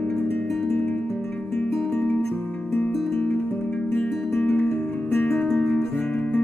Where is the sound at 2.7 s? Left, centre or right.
Left.